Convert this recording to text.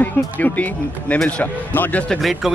Duty Neville Shah. Not just a great.